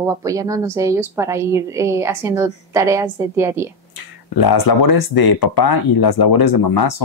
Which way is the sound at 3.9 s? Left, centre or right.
Left.